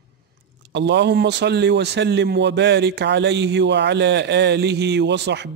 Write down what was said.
اللهم صل وسلم وبارك عليه وعلى آله وصحبه.